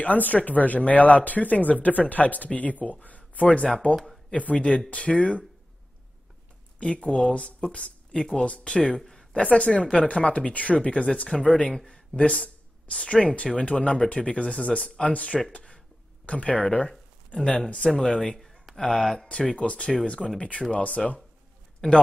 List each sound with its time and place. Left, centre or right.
0.0 s speech: left
6.8 s speech: left
8.9 s a sound: centre
9.4 s speech: left
11.7 s a man's voice: centre
12.2 s speech: left
15.5 s a sound: left
16.3 s speech: left; by 19.2 s centre
19.6 s speech: left
21.8 s speech: centre